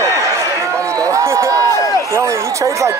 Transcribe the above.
Money though. He trades like.